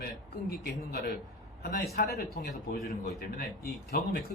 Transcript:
끈기 있게 했는가를 하나의 사례를 통해서 보여주는 거기 때문에 이 경험의